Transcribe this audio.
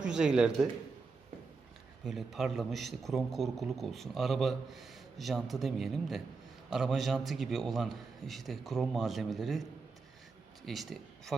Yüzeylerde böyle parlamış işte krom korkuluk olsun, araba jantı demeyelim de araba jantı gibi olan işte krom malzemeleri işte ufak.